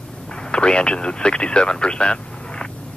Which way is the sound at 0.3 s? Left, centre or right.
Left.